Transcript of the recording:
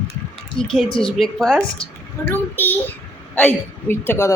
কি খেয়েছিস ব্রেকফাস্ট? রুটি। এই মিথ্যে কথা।